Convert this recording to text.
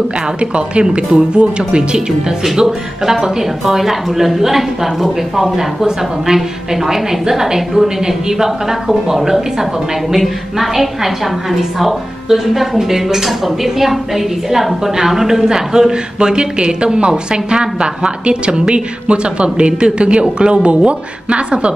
Áo thì có thêm một cái túi vuông cho quý chị chúng ta sử dụng. Các bác có thể là coi lại một lần nữa này, toàn bộ cái form dáng của sản phẩm này. Phải nói em này rất là đẹp luôn, nên là hy vọng các bác không bỏ lỡ cái sản phẩm này của mình. Mã S226. Rồi chúng ta cùng đến với sản phẩm tiếp theo. Đây thì sẽ là một con áo nó đơn giản hơn với thiết kế tông màu xanh than và họa tiết chấm bi, một sản phẩm đến từ thương hiệu Global Work. Mã sản phẩm